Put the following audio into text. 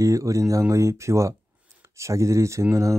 어린 양의 피와 자기들이 증언하는.